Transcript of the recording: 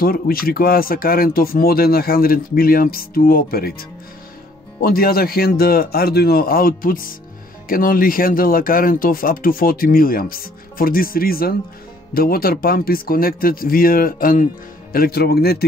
Which requires a current of more than 100 milliamps to operate. On the other hand, the Arduino outputs can only handle a current of up to 40 milliamps. For this reason, the water pump is connected via an electromagnetic